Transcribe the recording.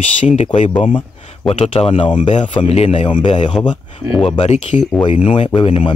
Ushindi kwa hii boma, watoto hawa naombea, familia inayombea Yehova, uwabariki, uwainue, wewe ni.